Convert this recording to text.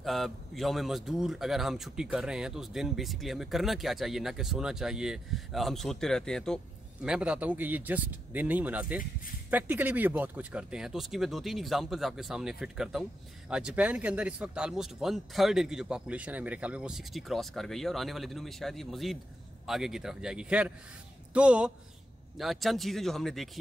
यौम मज़दूर अगर हम छुट्टी कर रहे हैं तो उस दिन बेसिकली हमें करना क्या चाहिए, ना कि सोना चाहिए। हम सोते रहते हैं। तो मैं बताता हूँ कि ये जस्ट दिन नहीं मनाते, प्रैक्टिकली भी ये बहुत कुछ करते हैं। तो उसकी मैं दो तीन एग्जांपल्स आपके सामने फिट करता हूँ। जापान के अंदर इस वक्त ऑलमोस्ट 1/3 इनकी जो पॉपुलेशन है, मेरे ख्याल में वो 60 क्रॉस कर गई है और आने वाले दिनों में शायद ये मज़ीद आगे की तरफ जाएगी। खैर, तो चंद चीज़ें जो हमने देखी।